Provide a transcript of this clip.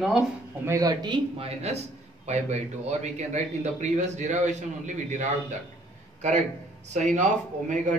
Of omega t minus pi by 2, or we can write in the previous derivation only we derived that, correct? Sine of omega.